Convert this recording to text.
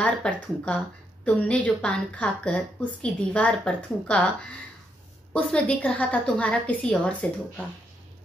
पर थूका, तुमने जो पान खाकर उसकी दीवार पर थूका, उसमें दिख रहा था तुम्हारा किसी और से धोखा।